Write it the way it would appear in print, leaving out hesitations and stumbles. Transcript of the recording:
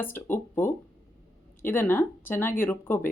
ಅಷ್ಟು ಉಪ್ಪು. ಇದನ್ನು ಚೆನ್ನಾಗಿ ರುಬ್ಕೋಬೇಕು.